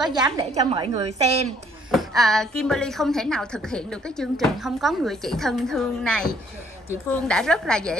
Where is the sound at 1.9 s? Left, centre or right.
Centre.